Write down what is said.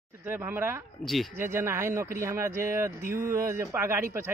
देब हमरा जी। जे जेना है नौकरी हमरा जे दियौ, जे अगाड़ी पछाड़ी।